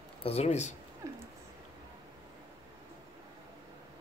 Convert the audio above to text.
Hazır mıyız? Evet.